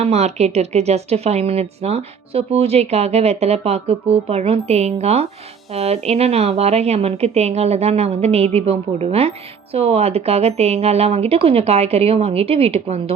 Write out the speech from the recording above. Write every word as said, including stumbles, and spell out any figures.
Market இருக்குது, just five minutes தான். So பூஜைக்காக வெத்தலை பாக்கு, பூ, பழம், தேங்காய். ஏன்னா நான் வாராகி அம்மனுக்கு தேங்காயில் தான் நான் வந்து நெய் தீபம் போடுவேன். ஸோ அதுக்காக தேங்காயெல்லாம் வாங்கிட்டு கொஞ்சம் காய்கறியும் வாங்கிட்டு வீட்டுக்கு வந்தோம்.